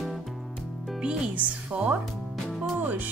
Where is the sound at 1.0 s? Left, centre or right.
Right.